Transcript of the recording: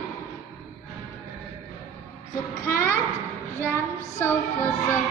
The cat jumps over the